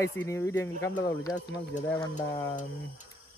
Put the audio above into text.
ನೀವು ವಿಡಿಯೋ ಕಂಬ್ಳದವಳು ಜಾಸ್ತಿ ಮಲ್ತಿದ್ದೆ ದಯವಂಡ.